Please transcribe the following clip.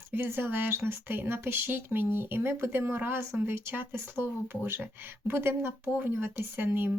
від залежностей, напишіть мені, і ми будемо разом вивчати Слово Боже, будемо наповнюватися ним.